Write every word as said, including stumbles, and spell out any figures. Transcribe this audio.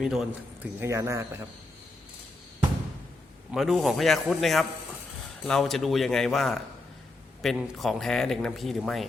ไม่โดนถึงพญานาคนะครับ มาดูของพญาครุฑนะครับ เราจะดูยังไงว่า เป็นของแท้เหล็กน้ำพีหรือไม่